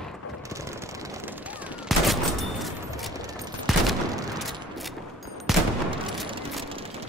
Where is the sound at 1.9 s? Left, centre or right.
Centre.